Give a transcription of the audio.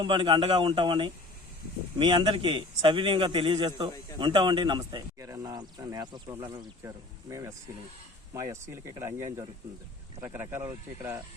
కుటుంబానికి అండగా ఉంటామని మీ అందరికీ సవినయంగా తెలియజేస్తూ ఉంటామండి. నమస్తే. నేతల సోమలను ఇచ్చారు. మేము ఎస్సీలు, మా ఎస్సీలకి ఇక్కడ అన్యాయం జరుగుతుంది. రకరకాల వచ్చి ఇక్కడ.